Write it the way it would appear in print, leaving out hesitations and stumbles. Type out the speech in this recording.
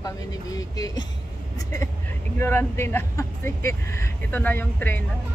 Kami ni Vicky. Ignorante na. Sige, ito na yung train.